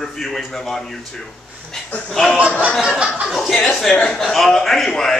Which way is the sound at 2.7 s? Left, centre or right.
Centre.